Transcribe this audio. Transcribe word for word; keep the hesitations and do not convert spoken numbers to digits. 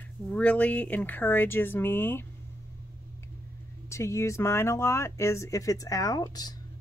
Really encourages me to use mine a lot is if it's out.